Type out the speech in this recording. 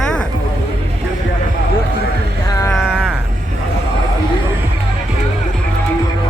เยอะจริงๆค่ะ